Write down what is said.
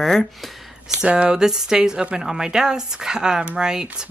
So this stays open on my desk, right